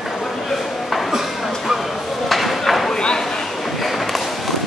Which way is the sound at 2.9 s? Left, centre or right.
Left.